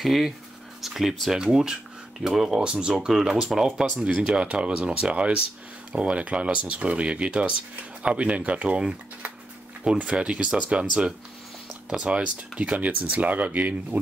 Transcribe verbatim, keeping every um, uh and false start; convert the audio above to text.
Okay, es klebt sehr gut. Die Röhre aus dem Sockel, da muss man aufpassen, die sind ja teilweise noch sehr heiß, aber bei der Kleinleistungsröhre hier geht das. Ab in den Karton und fertig ist das Ganze. Das heißt, die kann jetzt ins Lager gehen und